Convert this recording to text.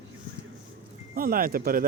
Ну, знаєте, перейдемо.